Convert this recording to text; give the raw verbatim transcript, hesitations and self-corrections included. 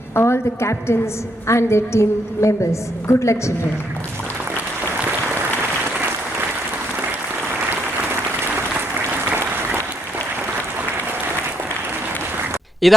All the captains and their team members. Good luck, children.